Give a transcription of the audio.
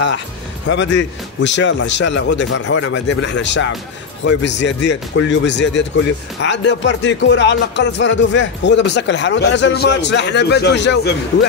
فهمتني؟ وان شاء الله ان شاء الله غدا يفرحونا، ما دام نحن الشعب خويا بالزيادات، كل يوم الزيادات كل يوم. عندنا partie كورة على الأقل تفرهدوا فيه، غدا بسكر الحانوت على الماتش، نحن نبدلوا جو.